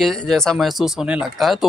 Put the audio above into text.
जैसा महसूस होने लगता है तो।